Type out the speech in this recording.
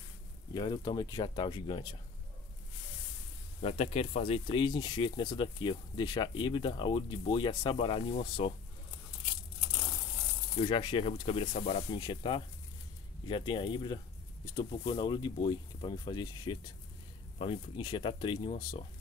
E olha o tamanho que já tá o gigante, ó. Eu até quero fazer três enxertos nessa daqui, ó. Deixar híbrida, a olho de boi e a sabará em uma só. Eu já achei a jabuticabeira sabará para me enxertar. Já tem a híbrida. Estou procurando a olho de boi, que é para me fazer esse enxerto. Para me enxertar três em uma só.